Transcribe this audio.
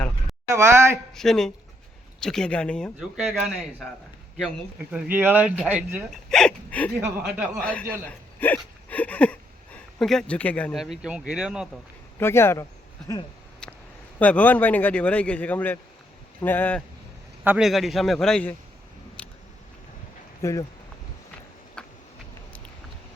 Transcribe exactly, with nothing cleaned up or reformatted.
ભાઈ. શેની? ઝુકેગા નહીં એમ? ઝુકેગા નહીં સારા કે હું શિયાળા ટાઈટ છે, જે વાટા મારજે ને. હું કે ઝુકેગા નહીં. સાહેબ કે હું ઘીરે નહોતો. તો ક્યાં હતો ભાઈ? ભવાનભાઈની ગાડી ભરાઈ ગઈ છે કમ્પ્લેટ ને આપણી ગાડી સામે ભરાઈ છે, જોઈ લો.